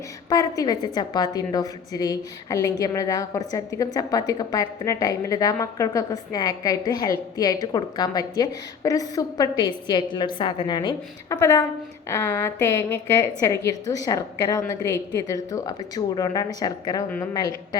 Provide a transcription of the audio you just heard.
പരത്തി വെച്ച ചപ്പാത്തി ഉണ്ടോ ഫ്രിഡ്ജിൽ? അല്ലെങ്കിൽ നമ്മളിതാ കുറച്ചധികം ചപ്പാത്തിയൊക്കെ പരത്തുന്ന ടൈമിൽ ഇതാ മക്കൾക്കൊക്കെ സ്നാക്കായിട്ട് ഹെൽത്തി ആയിട്ട് കൊടുക്കാൻ പറ്റിയ ഒരു സൂപ്പർ ടേസ്റ്റി ആയിട്ടുള്ളൊരു സാധനമാണ്. അപ്പോൾ അതാ തേങ്ങയൊക്കെ ചിരകിയെടുത്തു, ശർക്കര ഒന്ന് ഗ്രേറ്റ് ചെയ്തെടുത്തു. അപ്പോൾ ചൂടുകൊണ്ടാണ് ശർക്കര ഒന്ന് മെൽറ്റ്.